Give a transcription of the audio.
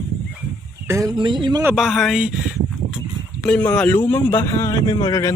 And may mga bahay, may mga lumang bahay, may magagandang.